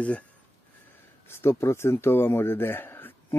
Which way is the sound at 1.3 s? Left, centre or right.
Left.